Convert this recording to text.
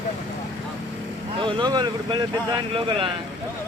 లోగోలు ఇప్పుడు భలే పెద్ద లోగోలా.